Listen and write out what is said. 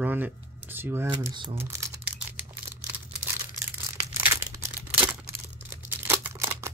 Run it, see what happens. So.